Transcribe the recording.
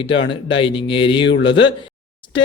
ആണ് dining area ഉള്ളത്.